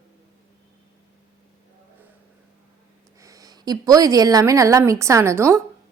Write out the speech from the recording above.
இப்போது இது எல்லாமே நல்லா மிக்ஸ் ஆனதும்